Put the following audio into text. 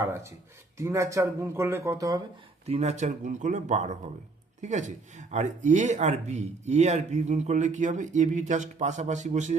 আছে। 3 আর 4 গুণ করলে কত হবে? 3 আর 4 গুণ করলে 12 হবে, ঠিক আছে? আর এ আর বি, এ আর বি গুণ করলে কি হবে? A B just পাশাপাশি বসে।